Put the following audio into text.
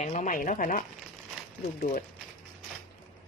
งหน่อไม้เนาะค่ะเนาะ ลูกโดด